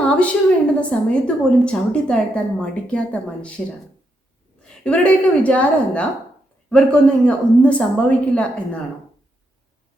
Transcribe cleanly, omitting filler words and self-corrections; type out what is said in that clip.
ആവശ്യം വേണ്ടുന്ന സമയത്ത് പോലും ചവിട്ടി താഴ്ത്താൻ മടിക്കാത്ത മനുഷ്യരാണ്. ഇവരുടെയൊക്കെ വിചാരം എന്താ? ഇവർക്കൊന്നും ഇങ്ങ ഒന്നും സംഭവിക്കില്ല എന്നാണോ?